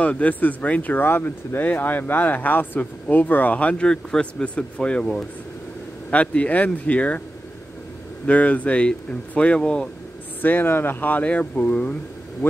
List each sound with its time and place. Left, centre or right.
0.0 s speech: left
6.0 s speech: left
8.3 s speech: left
10.4 s speech: left